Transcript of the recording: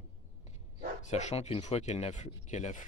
Sachant qu'une fois qu'elle a